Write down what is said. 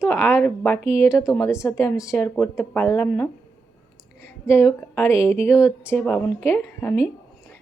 তো আর বাকি এটা তোমাদের সাথে আমি শেয়ার করতে পারলাম না। যাই হোক, আর এইদিকে হচ্ছে বাবনকে আমি।